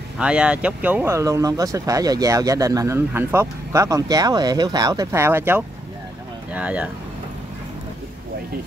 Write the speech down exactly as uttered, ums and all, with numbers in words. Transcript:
Thôi chúc chú luôn luôn có sức khỏe dồi dào, gia đình mình hạnh phúc, có con cháu thì hiếu thảo tiếp theo ha chú. Dạ, cảm ơn. Dạ dạ.